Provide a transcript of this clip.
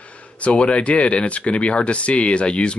So what I did, and it's going to be hard to see, is I used